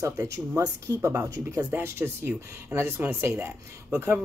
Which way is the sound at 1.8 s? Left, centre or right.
Right.